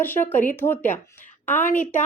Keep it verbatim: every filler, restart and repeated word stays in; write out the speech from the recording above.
करीत होत्या आणि त्या.